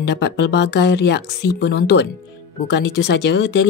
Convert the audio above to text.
Mendapat pelbagai reaksi penonton. Bukan itu saja,